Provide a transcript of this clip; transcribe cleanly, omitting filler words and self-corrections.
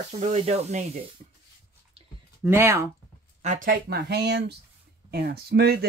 Really don't need it. Now, I take my hands and I smooth